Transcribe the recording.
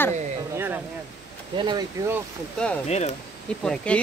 Tiene 22 puntadas. Mira. ¿Y por qué?